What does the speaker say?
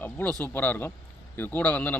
அவ்வளோ சூப்பராக இருக்கும். இது கூட வந்து நம்ம